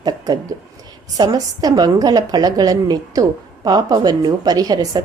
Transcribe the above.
ತಕ್ಕದ್ದು. ಸಮಸ್ತ ಮಂಗಳ ಫಲಗಳನ್ನಿತ್ತು ಪಾಪವನ್ನು ಪರಿಹರಿಸ.